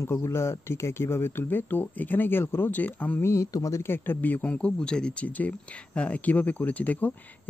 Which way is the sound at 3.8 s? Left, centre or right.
Left.